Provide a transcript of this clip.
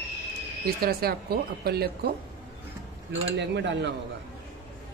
इस तरह से आपको अपर लेग को लोअर लेग में डालना होगा।